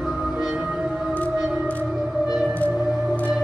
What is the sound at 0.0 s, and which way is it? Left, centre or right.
Music, centre.